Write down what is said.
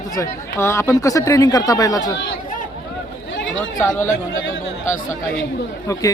आहे. आपण कसं ट्रेनिंग करता बैलाचं? रोज चालवायला घेऊन जातो 2 तास सकाळी. ओके.